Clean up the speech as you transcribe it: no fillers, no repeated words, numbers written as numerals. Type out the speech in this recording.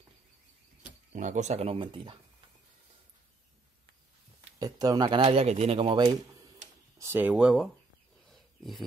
Una cosa que no es mentira. Esta es una canaria que tiene, como veis, 6 huevos. Y